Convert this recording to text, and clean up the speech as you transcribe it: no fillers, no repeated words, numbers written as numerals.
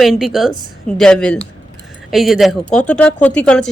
Pentacles, devil. এই যে দেখো কতটা ক্ষতি করার।